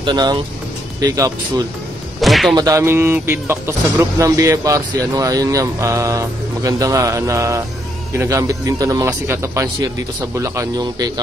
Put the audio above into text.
Ito ng P-capsule. Ano to, madaming feedback to sa group ng BFRC. Ano nga, yun nga, maganda nga na ginagamit din to ng mga sikat na fancier dito sa Bulacan yung P.